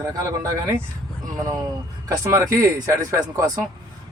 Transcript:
రకాలుగా ఉన్నా కానీ మనం కస్టమర్కి సాటిస్ఫాక్షన్ కోసం.